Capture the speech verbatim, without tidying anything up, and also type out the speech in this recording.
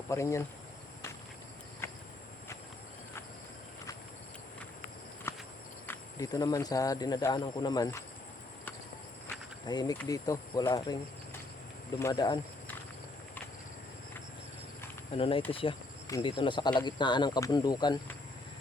Pa rin yan. Dito naman sa dinadaanan ko naman, tahimik dito, wala ring dumadaan. Ano na ito siya? Nandito na sa kalagitnaan ng kabundukan.